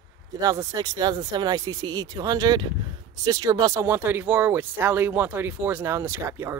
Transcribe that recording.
2006, 2007 ICCE 200. Sister bus on 134, which sadly 134 is now in the scrapyard.